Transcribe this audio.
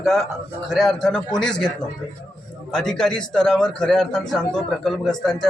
का खऱ्या अर्थानं कोणीच घेत नव्हतं. अधिकारी स्तरावर खऱ्या अर्थानं सांगतो, प्रकल्पग्रस्तांच्या.